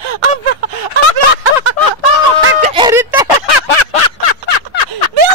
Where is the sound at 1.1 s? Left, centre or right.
Right.